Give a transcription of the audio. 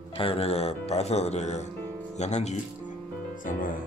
还有这个白色的这个洋甘菊，咱们。